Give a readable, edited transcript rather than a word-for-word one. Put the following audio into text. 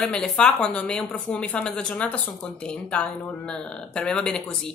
Me le fa, quando a me un profumo mi fa mezza giornata sono contenta e non, per me va bene così.